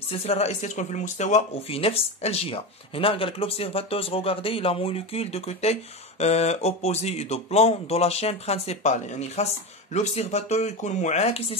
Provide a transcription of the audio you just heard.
السلسلة الرئيسية تكون في المستوى وفي نفس الجهة. هنا قال لك l'observateur regarder la molécule de côté opposé du plan de la chaîne principale، يعني خاص l'observateur يكون معاكس.